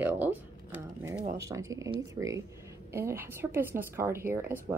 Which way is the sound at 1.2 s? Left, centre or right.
Right.